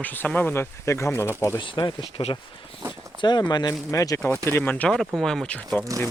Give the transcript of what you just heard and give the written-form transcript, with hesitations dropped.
Що саме воно як гамно на паличці, знаєте, що ж. Це в мене Magical Kilimanjaro, по-моєму, чи хто.